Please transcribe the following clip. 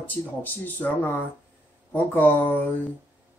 哲學思想啊，嗰個。